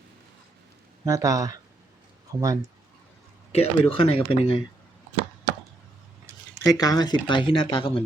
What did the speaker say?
หน้าตา ของมัน แกะไปดูข้างในกันเป็นยังไง ให้การ์ดมา10ใบที่หน้าตาก็เหมือน